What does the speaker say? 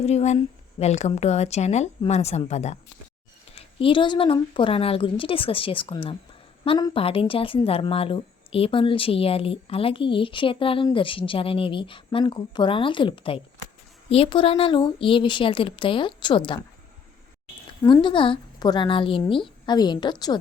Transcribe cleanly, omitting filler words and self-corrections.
Everyone, welcome to our channel మన సంపద. ఈరోజు మనం పురాణాల గురించి డిస్కస్ చేసుకుందాం. మనం పాటించాల్సిన ధర్మాలు, ఏ పనులు చేయాలి, అలాగే ఏ క్షేత్రాలను దర్శించాలనేవి మనకు పురాణాలు తెలుపుతాయి. ఏ పురాణాలు ఏ విషయాలు తెలుపుతాయో చూద్దాం. ముందుగా పురాణాలు ఎన్ని, అవి ఏంటో చూద్దాం.